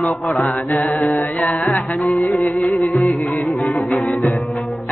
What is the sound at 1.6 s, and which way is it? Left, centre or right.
Music, centre.